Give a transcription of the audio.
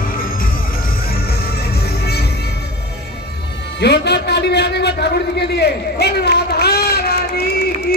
जोरदार ताली बजा देंगे ठाकुर जी के लिए। और राधा रानी।